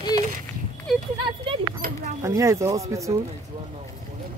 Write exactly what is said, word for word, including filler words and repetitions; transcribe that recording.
And here is the hospital.